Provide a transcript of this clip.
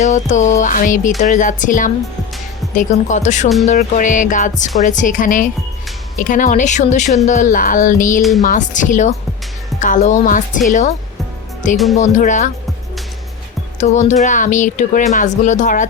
তো আমি ভিতরে যাচ্ছিলাম। দেখুন কত সুন্দর করে গাছ করেছে এখানে। এখানে অনেক সুন্দর সুন্দর লাল নীল মাছ ছিল, কালো মাছ ছিল। দেখুন বন্ধুরা। তো বন্ধুরা, আমি একটু করে মাছগুলো ধরার